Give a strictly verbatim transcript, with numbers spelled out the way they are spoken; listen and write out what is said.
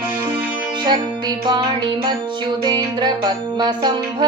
शक्तिपाणिमच्युतेन्द्र Padmasambhava.